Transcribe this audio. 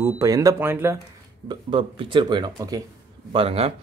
இப்போ எந்த பாயிண்டில் இப்போ பிக்சர் போயிடும். ஓகே பாருங்கள்.